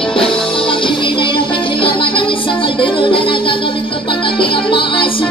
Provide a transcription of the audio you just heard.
Makinig na yaman ng isang kaldero na nagagamit kapag aking ama ay.